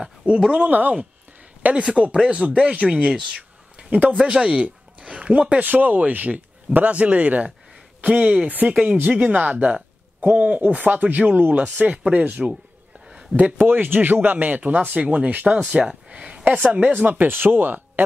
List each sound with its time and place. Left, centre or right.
0.2 s speech: right
0.7 s speech: right
1.7 s speech: right
3.9 s speech: right
5.0 s a sound: right
5.6 s speech: right
13.6 s speech: right
15.6 s speech: right
16.4 s speech: right